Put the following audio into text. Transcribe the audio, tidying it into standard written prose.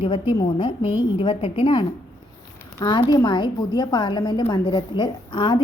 23 May 28-നാണ്. ആദ്യമായി പുതിയ parliament മന്ദിരത്തിൽ ആദ്യ